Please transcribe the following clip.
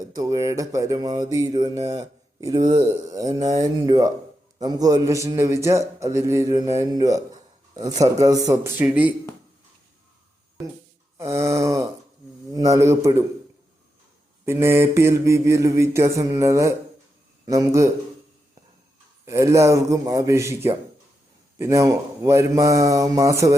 തുകയുടെ പരമാവധി 20,000 രൂപ. നമുക്ക് 1 ലക്ഷം ലഭിച്ചാൽ അതിൽ 20,000 രൂപ സർക്കാർ സബ്സിഡി നൽകപ്പെടും. പിന്നെ APL BPL വ്യത്യാസമില്ലാതെ നമുക്ക് എല്ലാവർക്കും അപേക്ഷിക്കാം. പിന്നെ മാസ.